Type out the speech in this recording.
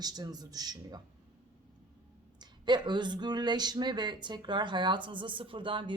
Sıkıştığınızı düşünüyor. Ve özgürleşme ve tekrar hayatınıza sıfırdan bir